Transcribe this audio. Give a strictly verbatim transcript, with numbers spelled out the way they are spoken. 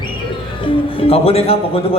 ขอบคุณนะครับขอบคุณทุกคน